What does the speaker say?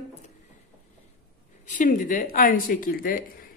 Şimdi de aynı şekilde.